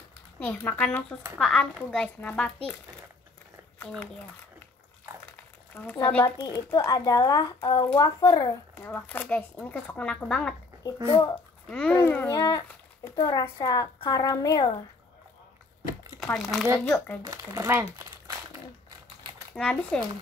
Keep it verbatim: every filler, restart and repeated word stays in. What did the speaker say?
Nih, makanan kesukaanku guys, nabati. Ini dia. Langsung saja. Nabati itu adalah uh, wafer. Nah, wafer guys, ini kesukaan aku banget. Itu hmm. Kremnya itu rasa karamel. Lanjut, keju, keju, keju. Permen. Nah, habisin.